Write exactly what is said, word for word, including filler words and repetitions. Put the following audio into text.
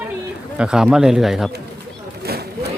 ก็ข้ามมาเรื่อยๆครับ